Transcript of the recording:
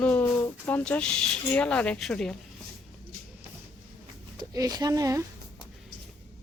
50 Real আর 100 Real. তো এখানে।